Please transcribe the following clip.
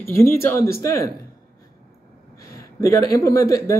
You need to understand. They got to implement it, then.